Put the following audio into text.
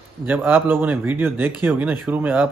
जब आप लोगों ने वीडियो देखी होगी ना शुरू में, आप।